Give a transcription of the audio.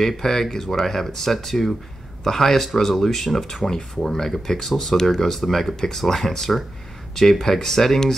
JPEG is what I have it set to. The highest resolution of 24 megapixels, so there goes the megapixel answer. JPEG settings.